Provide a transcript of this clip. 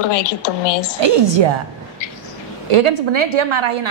Kayak gitu, Miss. Iya. Ya kan sebenarnya dia marahin.